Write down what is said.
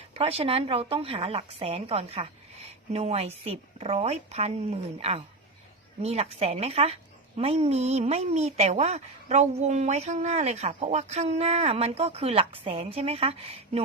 เพราะฉะนั้นเราต้องหาหลักแสนก่อนค่ะ หน่วย10ร้อยพันหมื่นอ้าว มีหลักแสนไหมคะ ไม่มีไม่มีแต่ว่าเราวงไว้ข้างหน้าเลยค่ะ เพราะว่าข้างหน้ามันก็คือหลักแสนใช่ไหมคะ